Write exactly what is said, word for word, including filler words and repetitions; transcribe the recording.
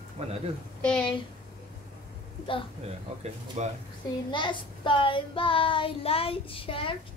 Mana ada? Okay. Dah. Ya, okay. Bye. See you next time. Bye. Like, share.